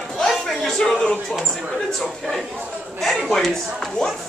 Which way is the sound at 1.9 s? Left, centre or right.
Centre.